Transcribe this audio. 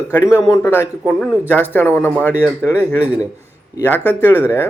ಕಡಿಮೆ ಅಮೌಂಟನ್ನು ಹಾಕಿಕೊಂಡು ನೀವು ಜಾಸ್ತಿ ಹಣವನ್ನು ಮಾಡಿ ಅಂತೇಳಿ ಹೇಳಿದ್ದೀನಿ. ಯಾಕಂತೇಳಿದರೆ.